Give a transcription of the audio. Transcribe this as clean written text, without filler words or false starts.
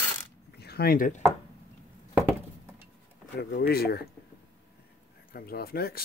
behind it, it'll go easier. That comes off next.